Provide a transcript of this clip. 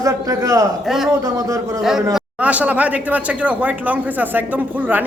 টাকা, কোনো দামাদার করা যাবে না। মাশাআল্লাহ ভাই, দেখতে পাচ্ছি একজোড়া white long face আছে, একদম ফুল রানিং।